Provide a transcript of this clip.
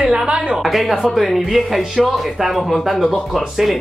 En la mano. Acá hay una foto de mi vieja y yo. Estábamos montando dos corceles.